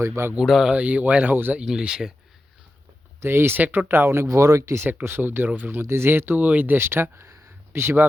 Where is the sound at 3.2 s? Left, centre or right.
Right.